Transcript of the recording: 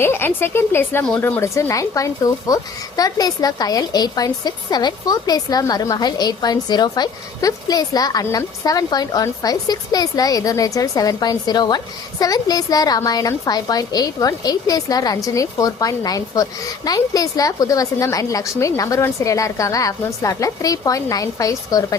And second பிளேஸ்ல மூன்று முடிச்சு 9.24, தேர்ட் பிளேஸ்ல கயல் 8.67, ஃபோர்த் பிளேஸ்ல மருமகள் 8.05, ஃபிஃப்த் பிளேஸ்ல அன்னம் 7.15, சிக்ஸ் பிளேஸ்ல எதிர்நீச்சல் 7.01, செவன்த் பிளேஸ்ல ராமாயணம் 5.81, எயிட் பிளேஸ்ல ரஞ்சனி 4.94, நைன்த் பிளேஸ்ல புது வசந்தம் அண்ட் லக்ஷ்மி நம்பர் 1 சீரியலா இருக்காங்க. Afternoon ஸ்லாட்ல 3.95 score.